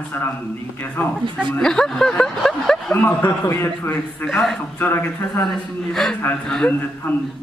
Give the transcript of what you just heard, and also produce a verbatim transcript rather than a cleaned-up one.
사람님께서 질문해 주셨는데 음악과 브이에프엑스가 적절하게 태산의 심리를 잘 드러낸 듯한.